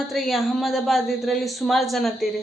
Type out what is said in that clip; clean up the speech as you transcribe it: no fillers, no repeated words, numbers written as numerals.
ಮಾತ್ರ ಈ ಅಹಮದಾಬಾದ್ ಇದರಲ್ಲಿ ಸುಮಾರು ಜನ.